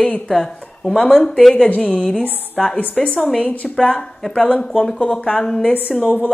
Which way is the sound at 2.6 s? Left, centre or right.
Centre.